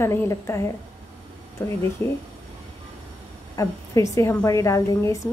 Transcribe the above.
नहीं लगता है। तो ये देखिए, अब फिर से हम बड़े डाल देंगे इसमें।